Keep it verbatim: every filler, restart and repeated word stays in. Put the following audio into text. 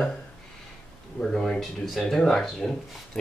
We're going to do the same thing with oxygen.